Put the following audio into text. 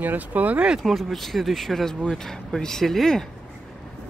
Не располагает, может быть, в следующий раз будет повеселее.